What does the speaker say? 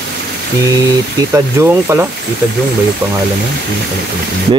Si Tita Jung pala. Tita Jung ba yung pangalan niya? Sino pala ito?